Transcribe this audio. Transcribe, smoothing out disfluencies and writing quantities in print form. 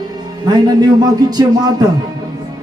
నాయన, నీవు మాకు ఇచ్చే మాట.